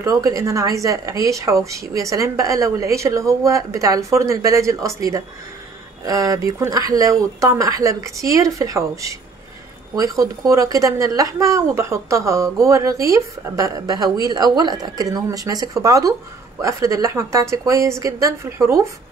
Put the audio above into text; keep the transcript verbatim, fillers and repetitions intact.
للراجل ان أنا عايزه عيش حواوشي. ويا سلام بقى لو العيش اللي هو بتاع الفرن البلدي الأصلي ده، آه بيكون أحلى والطعم أحلى بكتير في الحواوشي. واخد كورة كده من اللحمة وبحطها جوه الرغيف، بهوية الأول اتاكد ان هو مش ماسك في بعضه، وافرد اللحمة بتاعتي كويس جدا في الحروف.